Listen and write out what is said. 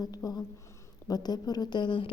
Твого, бо Ти породила.